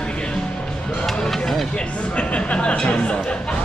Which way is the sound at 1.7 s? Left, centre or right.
Left.